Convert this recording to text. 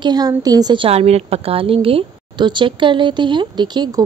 कि हम 3 से 4 मिनट पका लेंगे। तो चेक कर लेते हैं। देखिए।